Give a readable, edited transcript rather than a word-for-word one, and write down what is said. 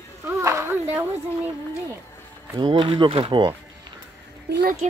Oh, that wasn't even pink. What we looking for? We looking.